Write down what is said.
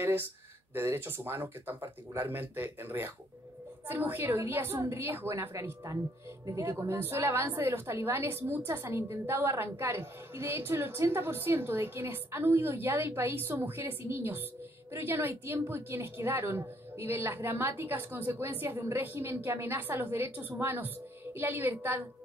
De derechos humanos que están particularmente en riesgo. Ser mujer hoy día es un riesgo en Afganistán. Desde que comenzó el avance de los talibanes, muchas han intentado arrancar y de hecho el 80% de quienes han huido ya del país son mujeres y niños. Pero ya no hay tiempo y quienes quedaron viven las dramáticas consecuencias de un régimen que amenaza los derechos humanos y la libertad.